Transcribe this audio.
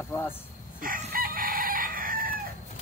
Fácil.